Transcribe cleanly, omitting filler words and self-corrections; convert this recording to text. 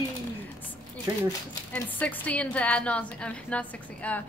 Trainers. And 60 into Ad Nauseam. I mean, not 60,